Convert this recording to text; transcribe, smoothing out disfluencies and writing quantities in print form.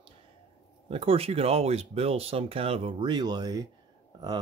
And of course, you can always build some kind of a relay.